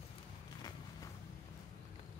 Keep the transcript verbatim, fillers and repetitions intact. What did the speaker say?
(no speech)